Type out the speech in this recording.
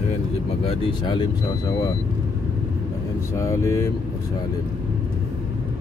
Magadi Salim sawa-sawa. Salim Salim.